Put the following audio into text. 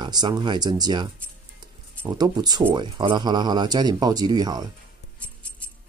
伤害增加，哦，都不错哎。好了好了好了，加点暴击率好了。